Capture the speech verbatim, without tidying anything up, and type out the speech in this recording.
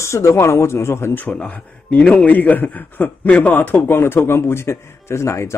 是的话呢，我只能说很蠢啊！你弄了一个没有办法透光的透光部件，这是哪一招？